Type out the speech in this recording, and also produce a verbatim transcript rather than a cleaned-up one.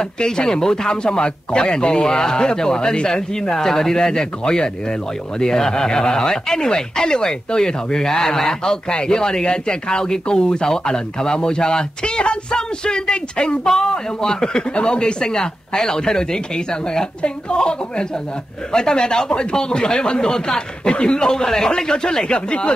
千祈唔好貪心啊，改人哋啲嘢啊，即係話嗰啲，登上天啊！即係嗰啲咧，即係改人哋嘅內容嗰啲咧，係咪？Anyway， Anyway，都要投票嘅，係咪啊？OK。以我哋嘅即係卡拉 OK 高手阿倫，琴日有冇唱啊？此刻心酸的情歌有冇啊？有冇屋企升啊？喺樓梯度自己企上去啊？情歌咁樣唱上。喂，得未啊？大佬幫你拖咁耐，揾到個街，你點撈㗎你？我拎咗出嚟㗎，唔知。